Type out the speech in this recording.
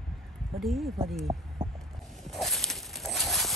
พอดี พอดี